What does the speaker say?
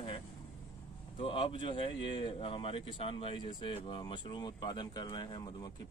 तो अब जो है ये हमारे किसान भाई जैसे मशरूम उत्पादन कर रहे हैं, मधुमक्खी।